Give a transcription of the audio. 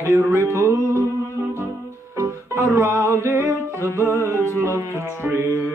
Ripple. Around it the birds love to trill.